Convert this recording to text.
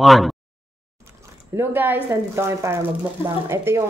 Hello guys! Nandito kami para magmukbang. Ito yung